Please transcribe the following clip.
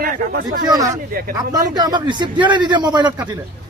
লিখি অনা। আপোনালোকে আমাক ৰিচিপ্ট দিয়ে নে নিদিয়ে মোবাইলত কাটিলে?